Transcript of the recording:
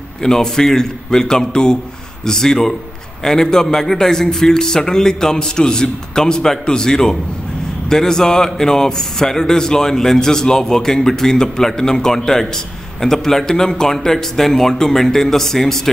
field will come to zero. And if the magnetizing field suddenly comes back to zero, there is a Faraday's law and Lenz's law working between the platinum contacts, and the platinum contacts then want to maintain the same state.